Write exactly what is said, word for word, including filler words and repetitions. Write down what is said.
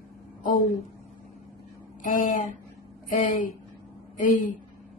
U, E, E, I.